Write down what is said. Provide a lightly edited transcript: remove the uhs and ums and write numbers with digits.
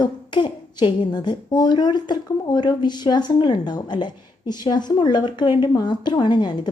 ഇതൊക്കെ ചെയ്യുന്നത് ഓരോരുത്തർക്കും ഓരോ വിശ്വാസങ്ങളുണ്ടാവും അല്ലേ? വിശ്വാസമുള്ളവർക്ക് വേണ്ടി മാത്രമാണ് ഞാനിത്.